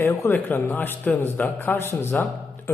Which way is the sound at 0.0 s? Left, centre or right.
Left.